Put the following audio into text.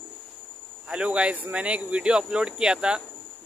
Hello guys, मैंने एक video upload किया था।